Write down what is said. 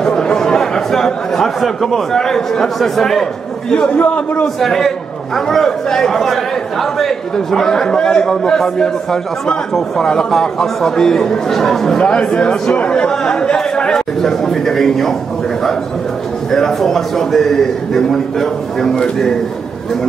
Absent, come on. Absent, come on. You عمروك. إذا جمعية المغاربة المقيمين بالخارج أصبحت توفر على قاعة خاصة ب On fait des réunions en général et la formation des moniteurs, des.